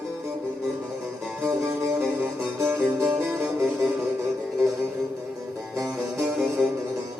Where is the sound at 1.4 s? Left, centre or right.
Right.